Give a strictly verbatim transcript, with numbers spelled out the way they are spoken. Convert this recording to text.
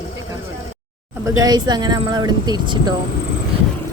അപ്പോൾ ഗൈസ്, അങ്ങനെ നമ്മൾ അവിടെ നിന്ന് തിരിച്ചിട്ടോ.